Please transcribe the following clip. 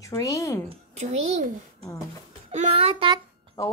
Train. Train. Oh. Mga.